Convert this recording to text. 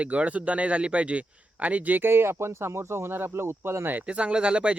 गळसुद्धा नाही झाली पाहिजे आणि जे काही आपण समोरचं होणारं आपलं उत्पादन आहे ते चांगलं झालं पाहिजे.